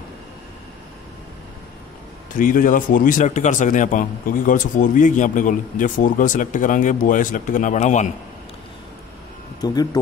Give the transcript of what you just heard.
3 توں زیادہ 4 وی سلیکٹ کر سکدے ہاں آپاں، کیونکہ گرلز 4 وی ہیگیاں اپنے کول۔ جے 4 گرل سلیکٹ کراں گے، بوائے سلیکٹ کرنا پینا 1، کیونکہ۔